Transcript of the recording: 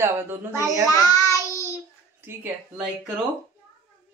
दोनों जनिया का। ठीक है, लाइक करो।